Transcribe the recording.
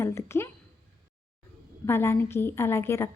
హెల్త్కి, బలానికి, అలాగే.